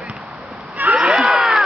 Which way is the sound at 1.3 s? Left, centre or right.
Centre.